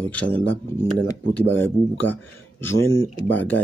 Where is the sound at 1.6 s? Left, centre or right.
Centre.